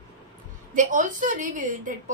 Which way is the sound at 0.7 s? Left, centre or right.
Right.